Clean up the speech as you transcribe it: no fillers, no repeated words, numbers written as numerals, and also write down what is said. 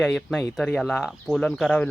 येत नाही, तर याला पोलन करावे.